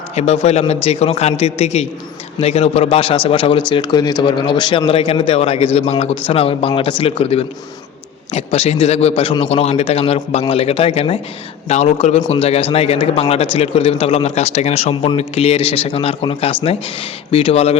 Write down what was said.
এভাবে হলে আপনার যে কোনো কান্ট্রি থেকেই আপনার এখানে উপরে ভাষা আছে, ভাষাগুলো সিলেক্ট করে নিতে পারবেন। অবশ্যই আপনারা এখানে দেওয়ার আগে যদি বাংলা করতে চান, বাংলাটা সিলেক্ট করে দেবেন। এক পাশে হিন্দি থাকবে, এক পাশে অন্য কোনো কান্ট্রি থাকে, আপনার বাংলা লেখাটা এখানে ডাউনলোড করবেন, কোন জায়গায় আছে না এখান থেকে বাংলাটা সিলেক্ট করে দেবেন। তাহলে আপনার কাজটা এখানে সম্পূর্ণ ক্লিয়ার শেষ, এখন আর কোনো কাজ নেই। ভিডিও ভালো।